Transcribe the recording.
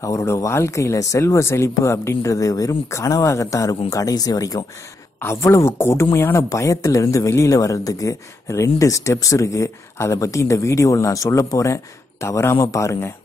அவரோட வாழ்க்கையில் செல்வ செழிப்பு அப்படின்றது வெறும் கனவாகத்தான் இருக்கும் கடைசி வரைக்கும். அவ்வளவு கொடுமையான பயத்திலிருந்து வெளியில் வர்றதுக்கு 2 ஸ்டெப்ஸ் இருக்குது. அதை பற்றி இந்த வீடியோவில் நான் சொல்ல போகிறேன், தவறாமல் பாருங்கள்.